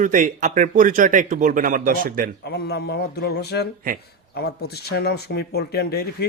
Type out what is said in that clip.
শুরুতেই আপনার পরিচয়টা একটু বলবেন আমার দর্শকদের। আমার নাম মোহাম্মদ দুলাল হোসেন। হ্যাঁ। আমার প্রতিষ্ঠানের নাম Sumi poultry and dairy feed.